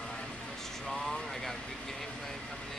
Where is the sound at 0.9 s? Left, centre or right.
Centre.